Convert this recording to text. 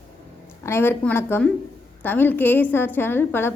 அனைவருக்கும் வணக்கம். Tamil KSR channel பல.